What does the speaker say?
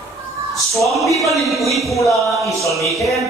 Suangpi panin tui phul a Israel mi khempeuh.